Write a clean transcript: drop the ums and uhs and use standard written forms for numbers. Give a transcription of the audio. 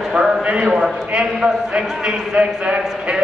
Pittsburgh, New York, in the 66X.